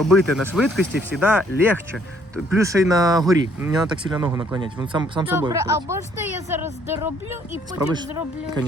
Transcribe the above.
Робити на швидкості завжди легче. Плюс ще й на горі. Не треба так сильно ногу наклонять, він сам собою Добре, а виходить. можна я зараз дороблю і потім Спробуєш? зроблю?